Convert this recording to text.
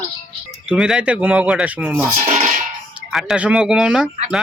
তুমি রাইতে ঘুমাও কটার সময় মা? 8টার সময় ঘুমাও না? না।